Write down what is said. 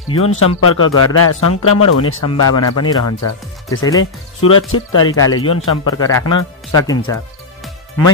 यौन सम्पर्क गर्दा संक्रमण हुने सम्भावना पनि रहन्छ। त्यसैले सुरक्षित तरिकाले यौन सम्पर्क राख्न सकिन्छ।